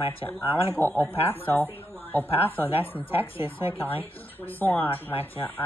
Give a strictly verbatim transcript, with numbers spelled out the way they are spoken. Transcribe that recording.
I want to go El Paso. El Paso, that's in Texas, okay.